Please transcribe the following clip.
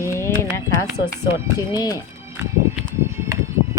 นี้นะคะ สดๆที่นี่